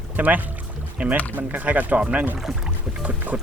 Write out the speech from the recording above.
ใช่ไหม เห็นไหมมันคล้ายๆกับจอบนั่นเนี่ยขุดขุดขุด